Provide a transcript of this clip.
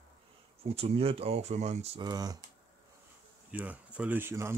Funktioniert auch, wenn man es hier völlig in eine